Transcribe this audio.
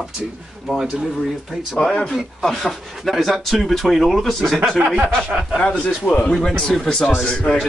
By delivery of pizza. I am. Now, is that two between all of us? Is it two each? How does this work? We went supersized.